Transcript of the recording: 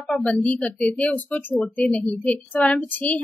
पाबंदी करते थे, उसको छोड़ते नहीं थे। सवाल नंबर 6।